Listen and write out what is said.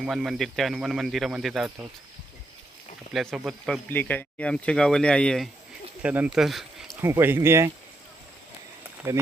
हनुमान मंदिर, त्या हनुमान मंदिरामध्ये जात आहोत. आपल्यासोबत पब्लिक आहे. ही आमच्या गावाली आई आहे, त्यानंतर वहिनी आहे. आणि.